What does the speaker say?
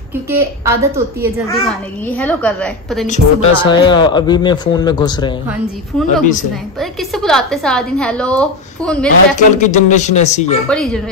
क्योंकि आदत होती है जल्दी खाने की। ये हेलो कर रहा है, पता नहीं छोटा सा है, अभी मैं फोन में घुस रहे हैं। हाँ जी, फोन में घुस रहे हैं, पता किससे बुलाते सारा दिन, हेलो फोन में। आजकल की जनरेशन ऐसी है, बड़ी।